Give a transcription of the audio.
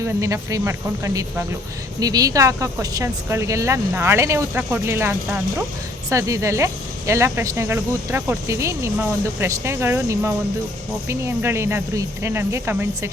ಒಂದಿನ ಫ್ರೀ ಮಾಡ್ಕೊಂಡು ಖಂಡಿತವಾಗ್ಲೂ ನೀವೀಗ ಹಾಕೋ ಕ್ವಶನ್ಸ್ಗಳಿಗೆಲ್ಲ ನಾಳೆನೇ ಉತ್ತರ ಕೊಡಲಿಲ್ಲ ಅಂತ ಅಂದರೂ ಸದ್ಯದಲ್ಲೇ ಎಲ್ಲ ಪ್ರಶ್ನೆಗಳಿಗೂ ಉತ್ತರ ಕೊಡ್ತೀವಿ. ನಿಮ್ಮ ಒಂದು ಪ್ರಶ್ನೆಗಳು, ನಿಮ್ಮ ಒಂದು ಒಪಿನಿಯನ್ಗಳೇನಾದರೂ ಇದ್ದರೆ ನನಗೆ ಕಮೆಂಟ್ ಸೆಕ್ಷನ್.